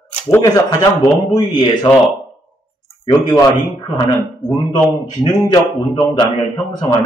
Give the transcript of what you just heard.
목에서 가장 먼 부위에서 여기와 링크하는 운동, 기능적 운동 단위를 형성하는.